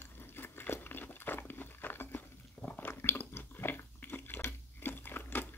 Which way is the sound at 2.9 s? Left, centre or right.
Left.